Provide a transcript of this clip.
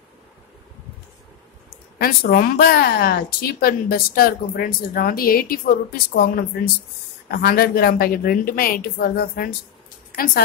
Friends, ரொம்ப cheap and பெஸ்ட்டாக இருக்கும் ஃப்ரெண்ட்ஸ். நான் வந்து 84 ருபீஸ்க்கு வாங்கினேன் friends. 100 gram packet ரெண்டுமே 84 தான் ஃப்ரெண்ட்ஸ். ஃப்ரெண்ட்ஸ்.